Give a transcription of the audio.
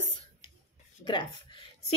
Graph. See.